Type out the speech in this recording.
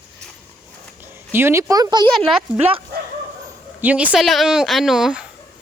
Uniform pa yan, lahat black. Yung isa lang ang ano.